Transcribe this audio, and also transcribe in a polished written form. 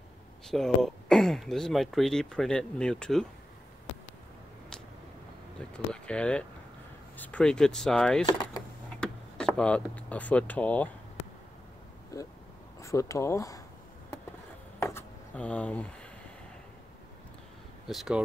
So this is my 3D printed Mewtwo. Take a look at it. It's pretty good size. It's about a foot tall. A foot tall. Let's go.